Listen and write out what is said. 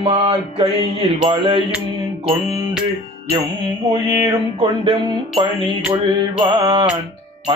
கையில் வளையும் கொண்டு எம் உயிரும் கொண்டும் பணி கொள்வான்.